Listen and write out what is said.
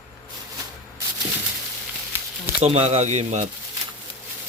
Ito mga kagimat.